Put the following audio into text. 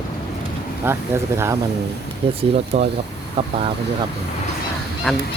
อ่ะเดี๋ยวจะไปถามมันเฮ็ดสีรถต่อยกับปลาเพิ่นอยู่ครับ อัน